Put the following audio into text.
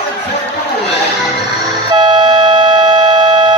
For two.